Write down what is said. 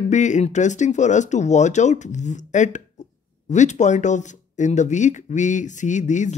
Be interesting for us to watch out at which point of in the week we see these.